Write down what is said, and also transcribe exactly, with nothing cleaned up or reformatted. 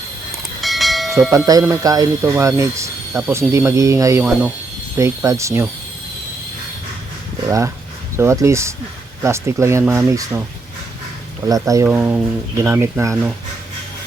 So pantay naman kain nito mga mix. Tapos hindi mag-iingay yung ano, brake pads nyo. Diba? So at least plastic lang yan mga mix, no. Wala tayong ginamit na ano.